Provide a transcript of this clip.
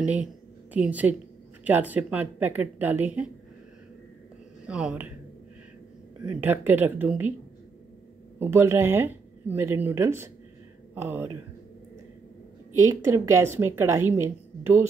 मैंने 3 से 4 से 5 पैकेट डाले हैं और ढक के रख दूंगी। उबल रहे हैं मेरे नूडल्स। और एक तरफ गैस में कढ़ाई में 2